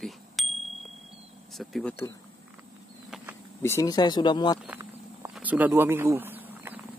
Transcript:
Sepi betul. Di sini saya sudah muat sudah 2 minggu.